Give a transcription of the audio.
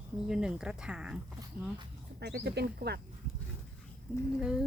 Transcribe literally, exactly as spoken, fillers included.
มีอยู่หนึ่งกระถางเนาะ ต่อไปก็จะเป็นกวัก นี่เล